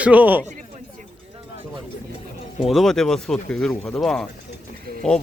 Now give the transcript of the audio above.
Що? О, давайте я вас сфоткаю, Віруха, давай. Оп.